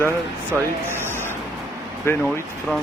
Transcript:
Said Benoit. Fransa.